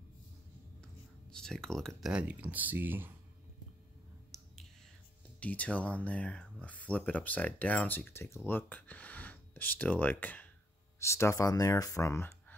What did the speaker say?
Let's take a look at that. You can see the detail on there. I'm gonna flip it upside down so you can take a look. There's still like stuff on there from